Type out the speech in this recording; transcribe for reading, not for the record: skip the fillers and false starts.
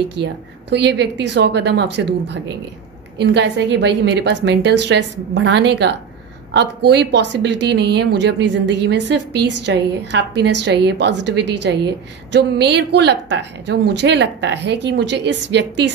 किया तो ये व्यक्ति 100 कदम आपसे दूर भागेंगे। इनका ऐसा है कि भाई मेरे पास मेंटल स्ट्रेस बढ़ाने का अब कोई पॉसिबिलिटी नहीं है, मुझे अपनी ज़िंदगी में सिर्फ पीस चाहिए, हैप्पीनेस चाहिए, पॉजिटिविटी चाहिए। जो मेरे को लगता है, जो मुझे लगता है कि मुझे इस व्यक्ति